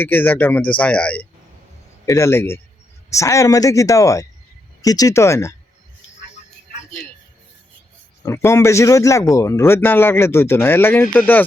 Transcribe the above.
জায়গাটার মধ্যে ছায়া আয়, এটা লেগে ছায়ার মধ্যে কিতা হয়? কিছুই তো হয় না। কম বেশি রোদ লাগবো, রোদ না লাগলে তো হইতো না। এর লাগে তো।